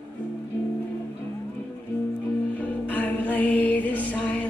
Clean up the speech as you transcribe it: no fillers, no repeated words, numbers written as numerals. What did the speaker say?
I lay this.